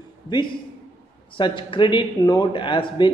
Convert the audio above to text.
Which such credit note has been